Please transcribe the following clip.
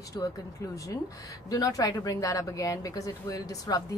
To a conclusion. Do not try to bring that up again because it will disrupt the